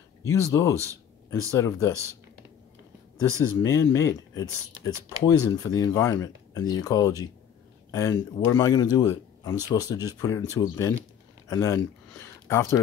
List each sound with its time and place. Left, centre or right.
0.5 s a man's voice: centre
3.3 s speech: left
3.6 s a man's voice: centre